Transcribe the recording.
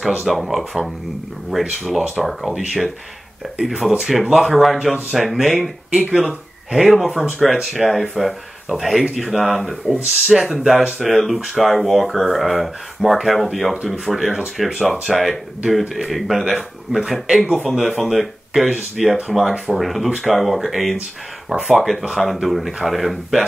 Kasdan, ook van Raiders of the Lost Ark, al die shit. In ieder geval, dat script lag er. Rian Johnson zei: nee, ik wil het helemaal from scratch schrijven. Dat heeft hij gedaan. Het ontzettend duistere Luke Skywalker. Mark Hamill, die ook toen ik voor het eerst dat script zag, zei: dude, ik ben het echt met geen enkel van de keuzes die je hebt gemaakt voor Luke Skywalker eens. Maar fuck it, we gaan het doen. En ik ga er een best